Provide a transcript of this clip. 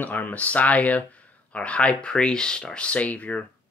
Our Messiah, our High Priest, our Savior.